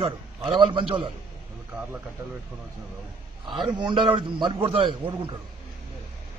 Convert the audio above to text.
ఆడవాళ్ళు మంచి వాళ్ళు. కార్ల కట్టెలు పెట్టుకుని వచ్చిన ఆడు ఉండాలి, మడిపి కొడతాడు, ఓడుకుంటాడు.